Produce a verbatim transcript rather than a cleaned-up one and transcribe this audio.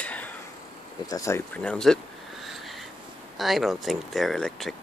If that's how you pronounce it. I don't think they're electric.